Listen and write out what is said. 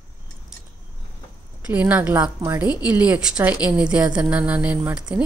ಕ್ಲೀನಾಗಿ ಲಾಕ್ ಮಾಡಿ ಇಲ್ಲಿ ಎಕ್ಸ್ಟ್ರಾ ಏನಿದೆ ಅದನ್ನು ನಾನೇನು ಮಾಡ್ತೀನಿ.